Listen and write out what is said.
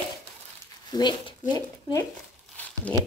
Wait, wait, wait, wait.